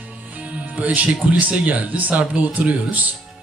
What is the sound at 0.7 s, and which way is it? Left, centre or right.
Speech, right.